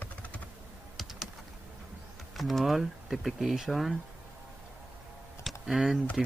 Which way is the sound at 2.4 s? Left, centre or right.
Centre.